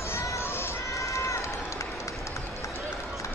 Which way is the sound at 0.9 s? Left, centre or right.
Left.